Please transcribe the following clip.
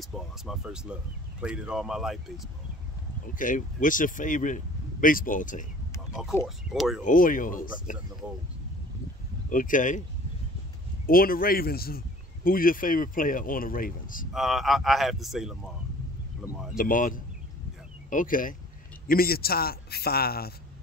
Baseball. It's my first love. Played it all my life, baseball. Okay. What's your favorite baseball team? Of course, Orioles. Orioles. Representing the Orioles. Okay. On the Ravens, who's your favorite player on the Ravens? I have to say Lamar. Lamar. Lamar. Yeah. Okay. Give me your top 5.